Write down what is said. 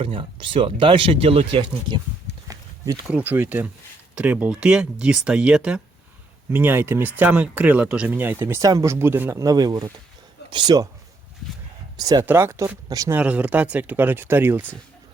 Все, далі діло техніки. Відкручуєте три болти, дістаєте, міняєте місцями, крила теж міняєте місцями, бо ж буде на виворот. Все. Все, трактор починає розвертатися, як то кажуть, в тарілці.